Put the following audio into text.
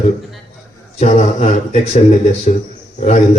చాలా ఎక్స్ఎమ్మెల్యేస్ రాజేందర్.